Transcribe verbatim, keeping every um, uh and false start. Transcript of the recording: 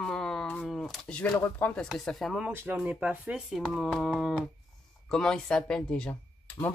Mon... Je vais le reprendre parce que ça fait un moment que je n'en ai pas fait. C'est mon... Comment il s'appelle déjà? Mon